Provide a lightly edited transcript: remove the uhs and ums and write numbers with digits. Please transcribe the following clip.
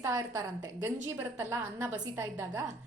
ಇರ್ತಾರಂತೆ. ಗಂಜಿ ಬರುತ್ತಲ್ಲ ಅನ್ನ ಬಸಿತಾ ಇದ್ದಾಗ.